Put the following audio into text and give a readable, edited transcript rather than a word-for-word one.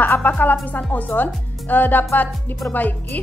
Apakah lapisan ozon dapat diperbaiki?